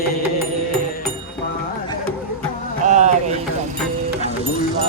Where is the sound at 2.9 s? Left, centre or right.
Centre.